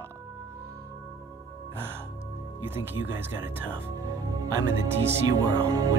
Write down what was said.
You think you guys got it tough? I'm in the DC world.